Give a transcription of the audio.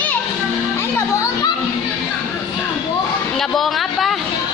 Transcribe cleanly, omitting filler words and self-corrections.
Nggak bohong kan? Nggak bohong apa?